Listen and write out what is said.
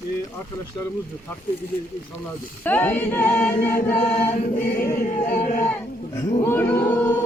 Arkadaşlarımızdır, takdir edilecek insanlardır. Söyle neden dillere.